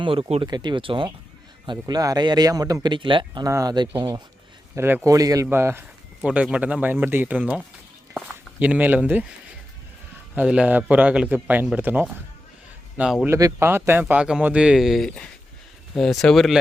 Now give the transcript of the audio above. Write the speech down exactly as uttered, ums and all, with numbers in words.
ஒரு கூடு கட்டி வச்சோம். அதுக்குள்ளே அரை அரையாக மட்டும் பிரிக்கல. ஆனால் அதை இப்போ நிறைய கோழிகள் ப போட்டதுக்கு மட்டும்தான் பயன்படுத்திக்கிட்டு இருந்தோம். இனிமேல் வந்து அதில் புறாக்களுக்கு பயன்படுத்தணும். நான் உள்ளே போய் பார்த்தேன். பார்க்கும்போது செவுரில்.